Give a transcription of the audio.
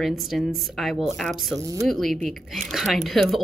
instance, I will absolutely be kind of